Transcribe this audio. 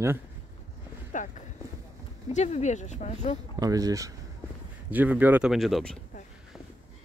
Nie? Tak. Gdzie wybierzesz, mężu? No widzisz. Gdzie wybiorę, to będzie dobrze. Tak.